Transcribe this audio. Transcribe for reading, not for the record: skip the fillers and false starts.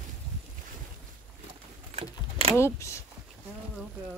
Oops. Oh, go.